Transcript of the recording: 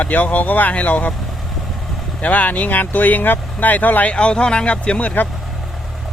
เดี๋ยวเขาก็ว่าให้เราครับ แต่ว่าอันนี้งานตัวเองครับ ได้เท่าไหร่เอาเท่านั้นครับเสียมืดครับ